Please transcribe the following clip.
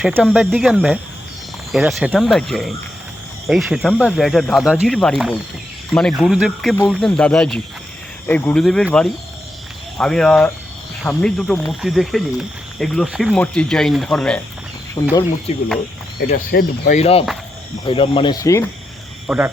শ্বেতাম্বর দিগম্বর, এরা শ্বেতাম্বর জৈন। এই শ্বেতাম্বর এটা দাদাজির বাড়ি বলতো, মানে গুরুদেবকে বলতেন দাদাজি। এই গুরুদেবের বাড়ি। আমি সামনে দুটো মূর্তি দেখে নিই, এগুলো শিব মূর্তি জৈন ধর্মের সুন্দর মূর্তিগুলো। এটা শ্বেত ভৈরব, ভৈরব মানে শিব, ওটা।